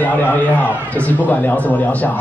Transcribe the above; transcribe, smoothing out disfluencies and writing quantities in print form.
聊聊也好，就是不管聊什么，聊小孩。